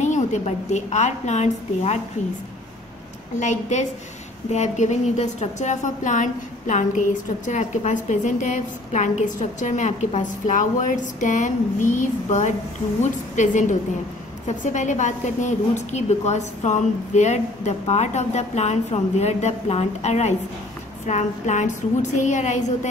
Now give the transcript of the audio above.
नहीं होते, but they are plants, they are trees. Like this they have given you the structure of a plant. Plant का ये structure आपके पास present है। Plant के structure में आपके पास flower, stem, leaf, bud, roots present होते हैं। सबसे पहले बात करते हैं रूट्स की, because from where the part of the plant, from where the plant arise, from plants root से ही अराइज होता है।